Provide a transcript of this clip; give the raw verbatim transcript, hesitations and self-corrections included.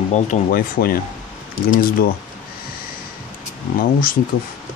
Болтом в айфоне гнездо наушников.